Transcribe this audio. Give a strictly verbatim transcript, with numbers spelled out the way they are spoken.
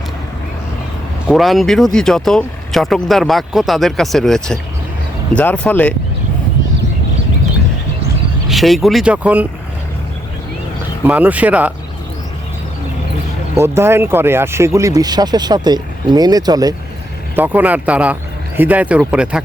কোরআন বিরোধী যত চটকদার বাক্য তাদের কাছে রয়েছে, যার ফলে সেইগুলি যখন মানুষেরা অধ্যয়ন করে আর সেগুলি বিশ্বাসের সাথে মেনে চলে, তখন আর তারা হিদায়তের উপরে থাকে।